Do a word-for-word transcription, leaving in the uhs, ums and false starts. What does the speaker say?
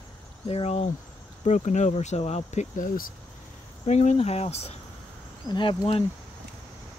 They're all broken over, so I'll pick those, bring them in the house, and have one.